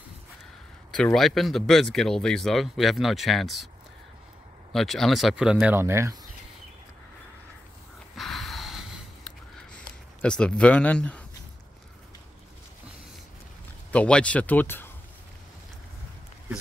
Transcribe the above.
To ripen. The birds get all these though. We have no chance. No, unless I put a net on there. That's the Vernon. The white Shahtoot is